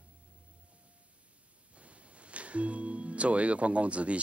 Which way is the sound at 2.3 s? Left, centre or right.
Right.